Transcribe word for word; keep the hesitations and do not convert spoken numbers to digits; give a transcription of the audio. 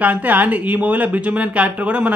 అంతే. అండ్ ఈ మూవీలో బిజు మీనన్ క్యారెక్టర్ కూడా మన.